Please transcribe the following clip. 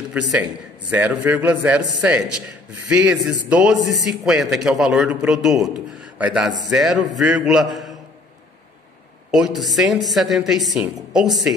Por 100, 0,07 vezes 12,50, que é o valor do produto, vai dar 0,875. Ou seja,